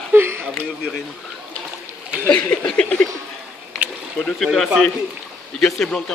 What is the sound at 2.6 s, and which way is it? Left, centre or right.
Speech, centre.